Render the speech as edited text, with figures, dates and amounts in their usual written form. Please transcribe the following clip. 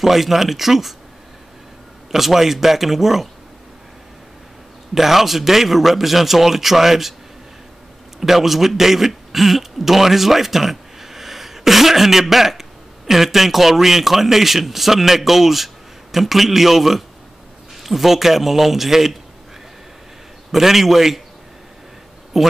Why he's not in the truth. That's why he's back in the world. The house of David represents all the tribes that was with David during his lifetime. And they're back in a thing called reincarnation, something that goes completely over Vocab Malone's head. But anyway, when